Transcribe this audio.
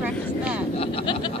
Practice that.